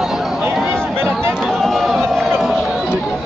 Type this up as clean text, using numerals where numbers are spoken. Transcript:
Et lui, je mets la tête, mais.